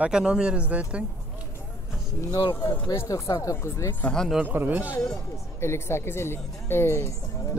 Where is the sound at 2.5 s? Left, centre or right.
Left.